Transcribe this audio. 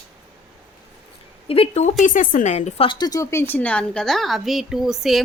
ఇవి 2 పీసెస్ ఉన్నాయండి. ఫస్ట్ చూపించినాను కదా, అవి 2 సేమ్.